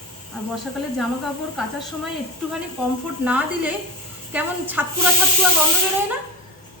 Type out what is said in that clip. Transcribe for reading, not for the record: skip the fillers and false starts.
আর বর্ষাকালে জামা কাপড় কাচার সময় একটুখানি কমফোর্ট না দিলে কেমন ছাতকুড়া ছাতকুড়া গন্ধ বেরোয় না?